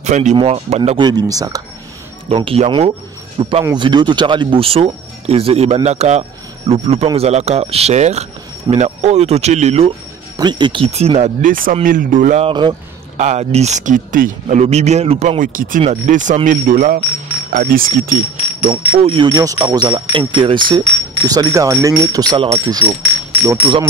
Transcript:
Fin du mois bandako oyo ebimisaka. Donc yango lupango, video totiaka liboso ebandaka, lupango ezalaka cher, mais na oyo totie lelo, prix ekiti na 200 000 $ à discuter. Nalobi bien, lupango ekiti na 200 000 $ à discuter. Donc oyo nyonso akozala intéressé, tosali kaka ndenge tosalaka toujours. Donc toza.